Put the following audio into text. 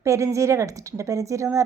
പെരുംജീരകം എടുത്തിട്ടുണ്ട്. പെരുംജീരകം എന്ന്.